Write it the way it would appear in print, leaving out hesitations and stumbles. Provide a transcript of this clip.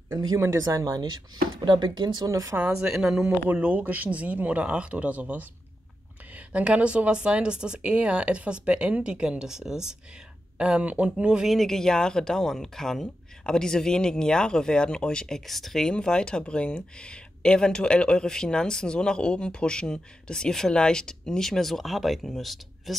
Im Human Design meine ich. Oder beginnt so eine Phase in der numerologischen 7 oder 8 oder sowas. Dann kann es sowas sein, dass das eher etwas Beendigendes ist und nur wenige Jahre dauern kann. Aber diese wenigen Jahre werden euch extrem weiterbringen, eventuell eure Finanzen so nach oben pushen, dass ihr vielleicht nicht mehr so arbeiten müsst.